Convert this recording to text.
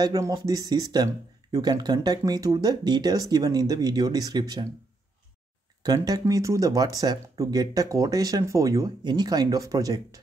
Diagram of this system, you can contact me through the details given in the video description. Contact me through the WhatsApp to get a quotation for you any kind of project.